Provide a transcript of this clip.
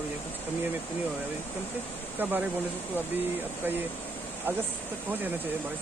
या कुछ कमी अभी तो नहीं हो रहा है। अभी टेम्परेचर का बारे में बोले तो अभी आपका ये अगस्त तक हो जाना चाहिए बारिश।